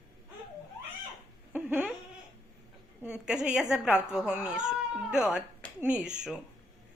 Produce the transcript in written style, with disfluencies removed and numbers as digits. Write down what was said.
Угу. Каже, я забрав твого Мішу. Да, Мішу.